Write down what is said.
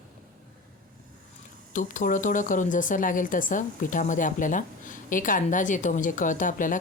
तूप थोडं थोडं करून जसं लागेल तसं पिठामध्ये आपल्याला एक अंदाज येतो, म्हणजे कळतं आपल्याला.